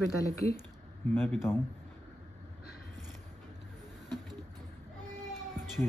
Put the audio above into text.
पीता लकी? मैं पीता हूँ। अच्छी।